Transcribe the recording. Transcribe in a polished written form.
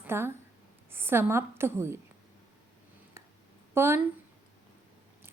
समाप्त होईल. पण.